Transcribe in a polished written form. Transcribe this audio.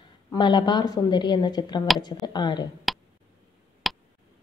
മലബാർ സുന്ദരി എന്ന ചിത്രം വരച്ചത് ആര്?